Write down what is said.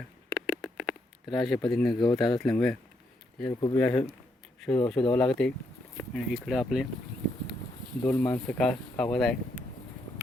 तर अशा पद्धतीने गवत असल्यामुळे त्याच्यावर खूप असं शोधावं लागते. आणि इकडं आपले दोन माणसं कापत आहे.